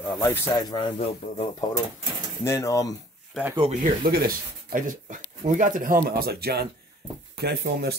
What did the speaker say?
Life-size Ron Villopoto. And then back over here, look at this. When we got to the helmet, I was like, John, can I film this?